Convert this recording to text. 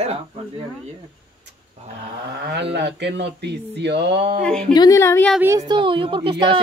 Ah, por el día de ayer. ¡Hala, qué notición! Yo ni la había visto, yo porque estaba.